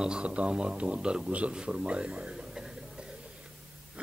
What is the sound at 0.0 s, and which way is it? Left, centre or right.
A man's voice, centre.